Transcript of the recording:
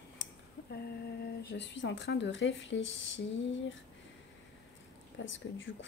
Je suis en train de réfléchir parce que du coup,